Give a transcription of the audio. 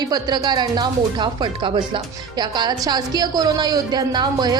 पत्रकारांना मोठा फटका बसला. या काळात शासकीय कोरोना योद्ध्यांना मयत.